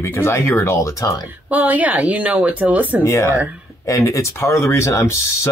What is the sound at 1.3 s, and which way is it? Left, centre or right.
Speech, centre.